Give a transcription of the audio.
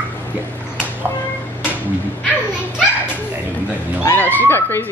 Yeah. I know, she's got crazy.